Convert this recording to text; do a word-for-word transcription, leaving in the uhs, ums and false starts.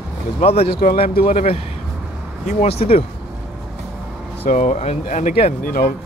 And his mother just gonna let him do whatever he wants to do. So, and, and again, you know,